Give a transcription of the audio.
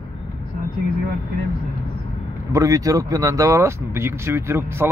Соны теңізге барып келеміз. Бір ветерокпен анда барасың, екінші ветерокты.